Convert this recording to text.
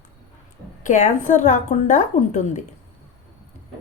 Cancer రాకుండా ఉంటుంది.